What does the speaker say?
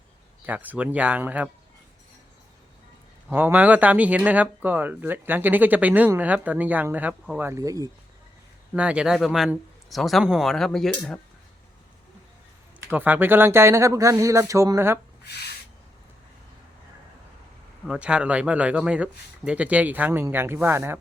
จากสวนยางนะครับ ห่อออกมาก็ตามที่เห็นนะครับ ก็หลังจากนี้ก็จะไปนึ่งนะครับ ตอนนี้ยังนะครับ เพราะว่าเหลืออีก น่าจะได้ประมาณ2-3ห่อนะครับ ไม่เยอะนะครับ ก็ฝากเป็นกำลังใจนะครับ ทุกท่านที่รับชมนะครับ รสชาติอร่อยไม่อร่อยก็ไม่เดี๋ยวจะแจ้งอีกครั้งหนึ่งอย่างที่ว่านะครับ